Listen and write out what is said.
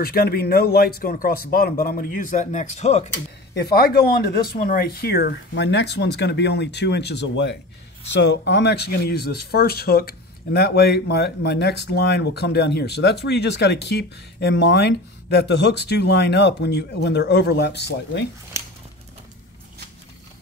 There's going to be no lights going across the bottom, but I'm going to use that next hook. If I go onto this one right here, my next one's going to be only 2 inches away. So I'm actually going to use this first hook, and that way my next line will come down here. So that's where you just got to keep in mind that the hooks do line up when they're overlapped slightly.